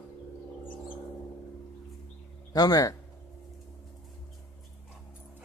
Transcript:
Come here.